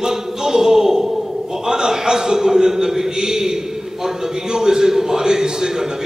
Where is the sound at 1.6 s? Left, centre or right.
Centre.